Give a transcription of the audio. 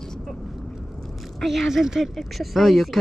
I haven't been exercising. Oh, you.